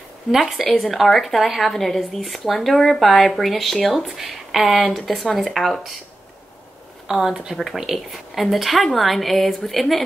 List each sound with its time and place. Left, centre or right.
0.3 s speech: centre
0.7 s a woman's voice: centre
1.7 s a woman's voice: centre
3.9 s a woman's voice: centre
7.1 s speech: centre
7.5 s a woman's voice: centre